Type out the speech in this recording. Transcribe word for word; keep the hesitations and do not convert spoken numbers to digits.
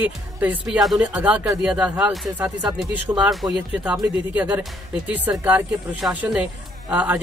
तेजस्वी यादव ने आगाह कर दिया था। इसके साथ ही साथ नीतीश कुमार को यह चेतावनी दी थी कि अगर नीतीश सरकार के प्रशासन ने।